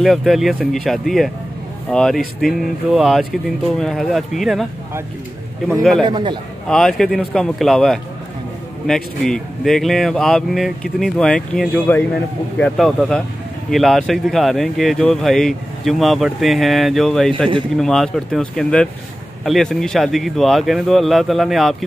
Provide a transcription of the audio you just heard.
अगले हफ्ते अली हसन की शादी है और इस दिन तो, आज के दिन तो मेरा ख्याल है आज पीर है ना, आज ये मंगल है, मंगल। आज के दिन उसका मुकलावा है नेक्स्ट वीक। देख लें अब आपने कितनी दुआएं की हैं। जो भाई मैंने कहता होता था, ये लास्ट से ही दिखा रहे हैं कि जो भाई जुम्मा पढ़ते हैं, जो भाई तहज्जुद की नमाज़ पढ़ते हैं, उसके अंदर अली हसन की शादी की दुआ करें तो अल्लाह ताला ने आपकी।